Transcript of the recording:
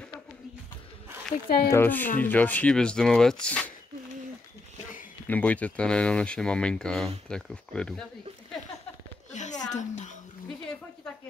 Tak to je Další bezdomovec. Nebojte, to nejenom naše maminka, jo, to je jako v klidu. Já si tam nahoru.